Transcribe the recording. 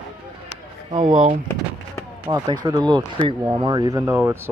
Oh well. Wow, thanks for the little treat, Walmart, even though it's